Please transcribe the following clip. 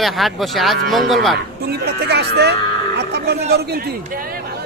হাট বসে আজ মঙ্গলবার। টুঙ্গিপাড়া থেকে আসতে আফতাবগঞ্জে গরু কিনতি।